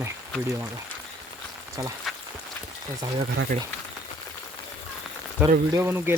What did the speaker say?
नाही व्हिडिओ मागा. चला तर जाऊया घराकडे. तर व्हिडिओ बनवू गेले.